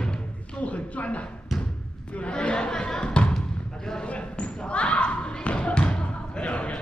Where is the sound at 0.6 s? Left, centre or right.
Left.